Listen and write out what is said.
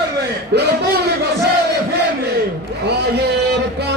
Lo público se defiende. Ayer.